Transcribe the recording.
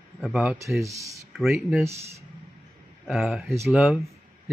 about his greatness, his love,